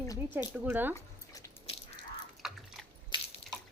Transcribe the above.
ఇది చెట్టు కూడా.